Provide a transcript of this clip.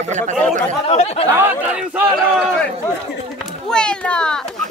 ¡La otra de un solo! ¡Vuela!